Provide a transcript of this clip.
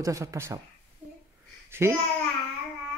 Te has pasado? ¿Sí?